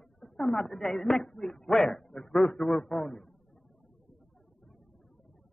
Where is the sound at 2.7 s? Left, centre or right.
Centre.